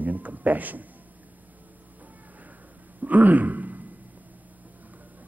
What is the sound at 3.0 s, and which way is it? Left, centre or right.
Speech, right.